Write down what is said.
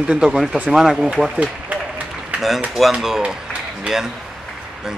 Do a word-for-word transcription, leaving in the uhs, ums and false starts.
Contento con esta semana, ¿cómo jugaste? No vengo jugando bien, vengo.